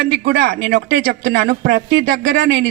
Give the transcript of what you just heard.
కూడా నేను ఒకటే చెప్తున్నాను, ప్రతి దగ్గర నేను.